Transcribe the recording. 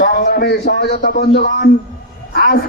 সংগ্রামী সহযোদ্ধা বন্ধুগণ, আজ।